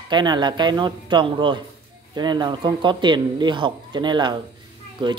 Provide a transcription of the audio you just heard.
Cây này là cây nó trồng rồi, cho nên là không có tiền đi học, cho nên là gửi.